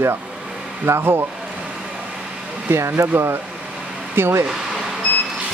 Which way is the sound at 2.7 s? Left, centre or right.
Right.